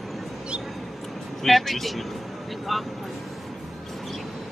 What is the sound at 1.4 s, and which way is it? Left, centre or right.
Speech, centre.